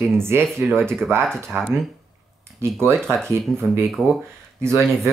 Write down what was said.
Den sehr viele Leute gewartet haben. Die Goldraketen von Weco, die sollen ja